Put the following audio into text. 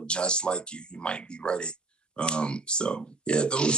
Just like you, he might be ready. So yeah, those.